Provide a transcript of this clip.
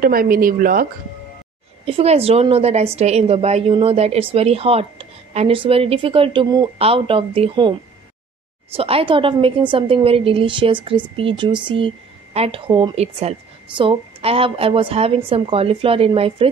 To my mini vlog. If you guys don't know that I stay in Dubai, you know that it's very hot and it's very difficult to move out of the home. So I thought of making something very delicious, crispy, juicy at home itself. So I was having some cauliflower in my fridge.